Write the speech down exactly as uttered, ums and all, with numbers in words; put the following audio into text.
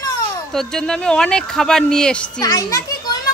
তোর জন্য আমি অনেক খাবার নিয়ে এসেছি। তাই নাকি? কই?